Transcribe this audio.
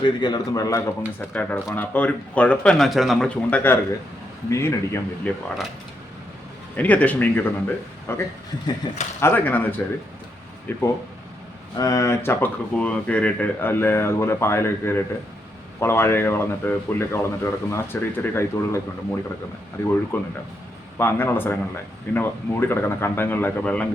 രീതിക്ക് എല്ലായിടത്തും വെള്ളമൊക്കെ പൊങ്ങി സെറ്റായിട്ട് കിടക്കുകയാണ്. അപ്പോൾ ഒരു കുഴപ്പം എന്നാ വെച്ചാൽ നമ്മൾ ചൂണ്ടക്കാർക്ക് മീനടിക്കാൻ വലിയ പാടാണ്. എനിക്ക് അത്യാവശ്യം മീൻ കിട്ടുന്നുണ്ട്. ഓക്കെ, അതെങ്ങനെയാണെന്ന് വെച്ചാൽ ഇപ്പോൾ ചപ്പൊക്കെ കയറിയിട്ട് അല്ലെ അതുപോലെ പായലൊക്കെ കയറിയിട്ട് കുളവാഴയൊക്കെ വളർന്നിട്ട് പുല്ലൊക്കെ വളർന്നിട്ട് കിടക്കുന്ന ചെറിയ ചെറിയ കൈത്തോടുകളൊക്കെ ഉണ്ട് മൂടി കിടക്കുന്നത്, അധികം ഒഴുക്കൊന്നുമില്ല. അപ്പോൾ അങ്ങനെയുള്ള സ്ഥലങ്ങളിലെ പിന്നെ മൂടി കിടക്കുന്ന കണ്ടങ്ങളിലൊക്കെ വെള്ളം.